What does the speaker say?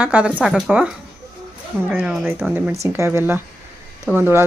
ನಾಲ್ಕಾದ್ರೆ ಸಾಕಕ್ಕವ. ಹಂಗೆ ಒಂದು ಐತೆ, ಒಂದೇ ಮೆಣಸಿನ್ಕಾಯಿ ಅವೆಲ್ಲ ತೊಗೊಂಡು.